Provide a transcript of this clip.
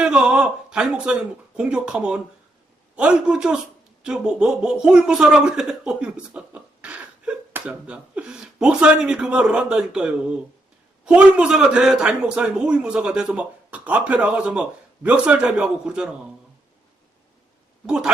담임 목사님 공격하면 아이고 호위무사라 그래. 호위무사. 참나. 목사님이 그 말을 한다니까요. 호위무사가 돼. 담임 목사님 호위무사가 돼서 막 앞에 나가서 막 멱살잡이하고 그러잖아. 그.